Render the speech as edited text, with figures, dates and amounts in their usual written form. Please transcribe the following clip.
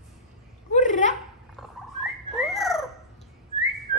Hurra!